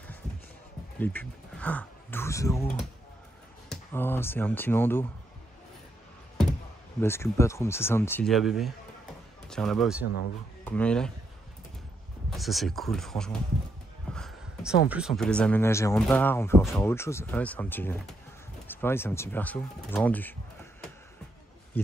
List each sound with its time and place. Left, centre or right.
0.9 s speech: centre
7.0 s speech: centre
12.3 s speech: centre
21.7 s speech: centre